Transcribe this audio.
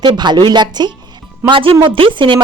ভালোই লাগছে। মাঝে মধ্যেই সিনেমা।